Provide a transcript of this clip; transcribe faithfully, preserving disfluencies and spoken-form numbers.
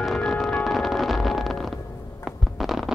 (no speech)